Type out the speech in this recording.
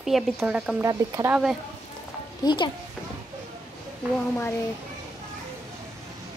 अभी थोड़ा कमरा भी ख़राब है, ठीक है। वो हमारे।